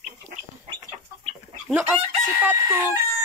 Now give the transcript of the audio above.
No a w przypadku